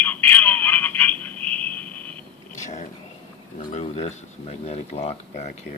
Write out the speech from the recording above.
Okay, remove this. It's a magnetic lock back here.